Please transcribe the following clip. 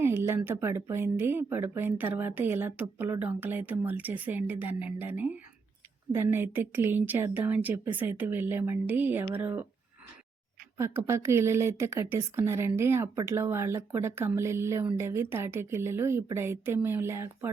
ఇల్లంతా పడిపోయింది. పడిపోయిన తర్వాత ఇలా తుప్పలు డొంకలు అయితే మొలిచేసేయండి దాని నిండాని. దాన్ని అయితే క్లీన్ చేద్దామని చెప్పేసి అయితే వెళ్ళామండి. ఎవరో పక్క పక్క ఇల్లులు అయితే కట్టేసుకున్నారండి. అప్పట్లో వాళ్ళకు కూడా కమ్మల ఇల్లులే ఉండేవి, తాటికి ఇల్లులు. ఇప్పుడైతే మేము లేకపోవడం.